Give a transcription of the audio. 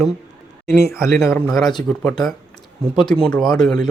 Theni Allinagaram நகராட்சிக்குட்பட்ட 33 வார்டுகளிலும்.